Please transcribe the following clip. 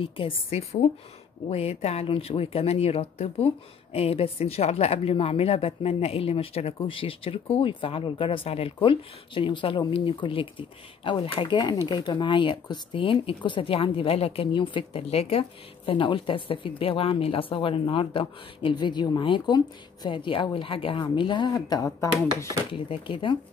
يكثفوا وتعالوا وكمان يرطبوا. بس ان شاء الله قبل ما اعملها بتمنى اللي ما اشتركوش يشتركوا ويفعلوا الجرس على الكل عشان يوصلهم مني كل جديد. أول حاجة أنا جايبه معايا كوستين، الكوسه دي عندي بقالها كام يوم في التلاجة، فأنا قلت استفيد بيها واعمل أصور النهارده الفيديو معاكم. فدي أول حاجة هعملها، هبدا اقطعهم بالشكل ده كده.